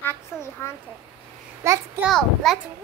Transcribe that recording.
Actually haunted. Let's go. Let's.